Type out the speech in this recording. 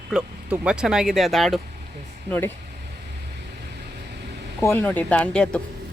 ಮಕ್ಕಳು ತುಂಬ ಚೆನ್ನಾಗಿದೆ ಅದು ಹಾಡು ನೋಡಿ. ಕೋಲ್ ನೋಡಿ ದಾಂಡ್ಯದ್ದು.